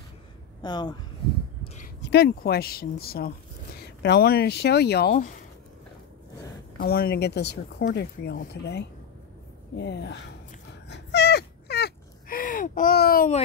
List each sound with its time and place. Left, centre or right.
0.6 s speech: centre
1.6 s speech: left
6.8 s speech: left
9.8 s cat: left